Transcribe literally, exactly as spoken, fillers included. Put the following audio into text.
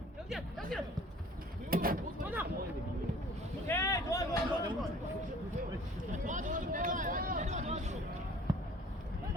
영진, 영진. 오케이, 좋아, 좋아, 좋아.